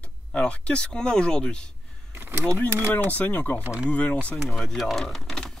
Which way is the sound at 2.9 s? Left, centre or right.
Left.